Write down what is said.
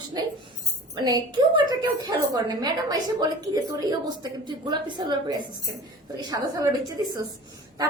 নেই, মানে কেউ এটা কেউ খেয়ালও করে না। ম্যাডাম এসে বলে, কি রে তোর এই অবস্থা কেন, তুই গোলাপি সালোয়ার পরে আসিস কেন, তোর কি সাদা সালোয়ার বেচে দিছিস?